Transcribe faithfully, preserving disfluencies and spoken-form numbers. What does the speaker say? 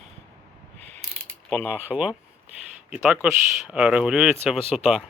По нахилу. І також регулюється висота.